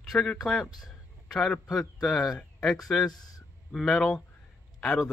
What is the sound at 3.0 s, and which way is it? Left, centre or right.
Speech, left.